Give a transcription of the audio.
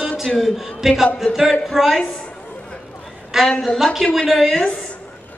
To pick up the third prize. And the lucky winner is